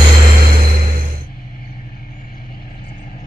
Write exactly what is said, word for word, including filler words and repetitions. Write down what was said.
(no speech)